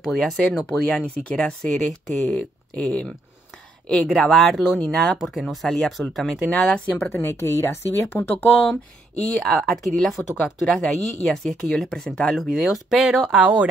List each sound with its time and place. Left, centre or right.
0.0 s speech: centre
0.7 s speech: left
4.1 s speech: centre
6.5 s speech: centre
7.1 s a woman's voice: left
8.2 s speech: left
9.3 s speech: centre
12.9 s speech: centre